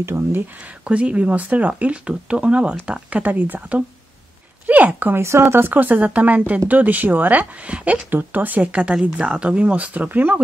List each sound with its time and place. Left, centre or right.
0.0 s speech: right
0.8 s speech: right
3.2 s speech: right
5.1 s speech: right
5.6 s speech: right
8.1 s speech: right
9.0 s speech: right